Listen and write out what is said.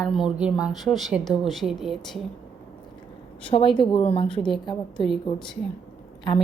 আর মুরগির মাংস সেদ্ধ বসিয়ে দিয়েছি। সবাই তো গরুর মাংস দিয়ে কাবাব তৈরি করছে, আমি।